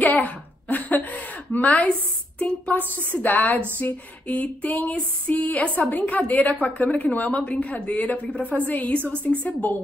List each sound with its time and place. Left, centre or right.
0.1 s a woman's voice: left